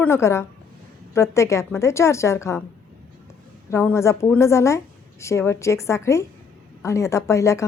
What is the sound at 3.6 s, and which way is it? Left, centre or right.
A woman's voice, centre.